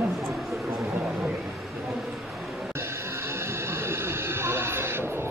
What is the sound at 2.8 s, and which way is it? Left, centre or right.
Music, right.